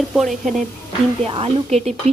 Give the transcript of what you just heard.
এরপর এখানে তিনটে আলু কেটে।